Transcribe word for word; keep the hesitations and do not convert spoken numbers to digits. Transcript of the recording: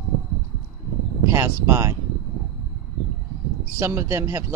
pass by. Some of them have